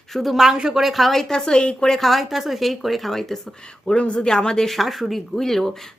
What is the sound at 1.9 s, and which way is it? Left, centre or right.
Speech, centre.